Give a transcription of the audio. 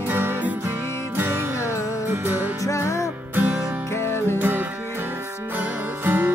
Dreaming of a Tropicali Christmas.